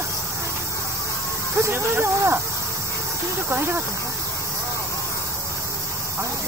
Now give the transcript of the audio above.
ほらほら。ちょっと会いたかったの。